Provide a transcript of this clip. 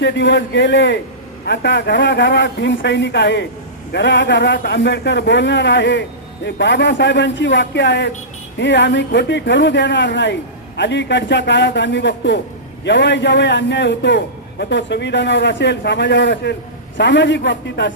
दिवस गेले, आता घराघरात भीमसैनिक आहे, घराघरात आंबेडकर बोलणार आहे. हे बाबासाहेबांची वाक्य आहेत, ती आम्ही खोटी ठरू देणार नाही. अलीकडच्या काळात आम्ही बघतो, जेव्हा जेव्हा अन्याय होतो, मग तो संविधानावर असेल, समाजावर असेल, सामाजिक बाबतीत असेल.